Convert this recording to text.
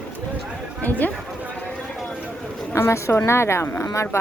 এই যে আমার সোনা রাম, আমার।